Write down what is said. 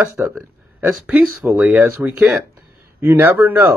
Of it as peacefully as we can. You never know.